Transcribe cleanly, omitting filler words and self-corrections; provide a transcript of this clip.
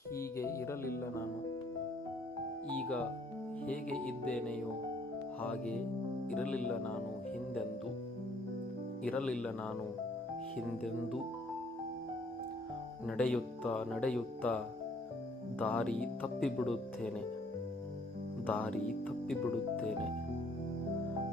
ಹೀಗೆ ಇರಲಿಲ್ಲ ನಾನು. ಈಗ ಹೇಗೆ ಇದ್ದೇನೆಯೋ ಹಾಗೆ ಇರಲಿಲ್ಲ ನಾನು ಹಿಂದೆಂದೂ, ಇರಲಿಲ್ಲ ನಾನು ಹಿಂದೆಂದೂ. ನಡೆಯುತ್ತಾ ನಡೆಯುತ್ತಾ ದಾರಿ ತಪ್ಪಿಬಿಡುತ್ತೇನೆ, ದಾರಿ ತಪ್ಪಿಬಿಡುತ್ತೇನೆ.